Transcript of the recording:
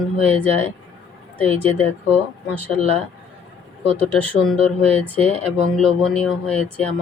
হয়ে যায়। তো এই যে দেখো মাশাআল্লাহ কতটা সুন্দর হয়েছে এবং লোভনীয় হয়েছে।